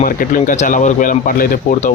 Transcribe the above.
మార్కెట్లో ఇంకా చాలా వరకు వేలంపాట్లు అయితే పూర్తవు.